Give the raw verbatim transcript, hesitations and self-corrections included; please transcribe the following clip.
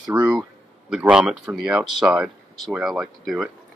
Through the grommet from the outside. That's the way I like to do it.